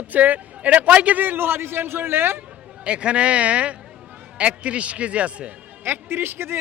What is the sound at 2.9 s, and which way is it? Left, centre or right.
Speech, right.